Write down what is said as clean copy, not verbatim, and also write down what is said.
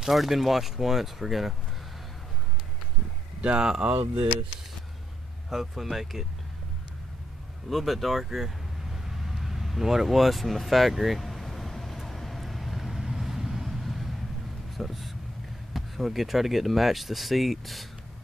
It's already been washed once. We're gonna dye all of this, hopefully make it a little bit darker than what it was from the factory. So we try to get to match the seats.